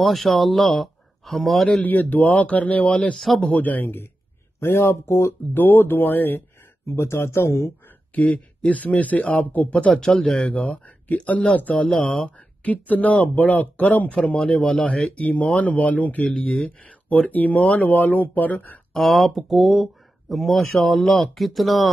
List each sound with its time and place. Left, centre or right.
0.0 s speech: centre
1.8 s speech: left
3.2 s a man's voice: centre
3.5 s speech: left
5.5 s speech: left
6.9 s speech: left
8.1 s speech: left
9.9 s a man's voice: centre
10.5 s speech: left
16.3 s a man's voice: centre
17.1 s speech: left
18.9 s speech: centre